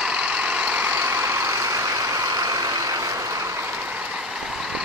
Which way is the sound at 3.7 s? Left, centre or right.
Right.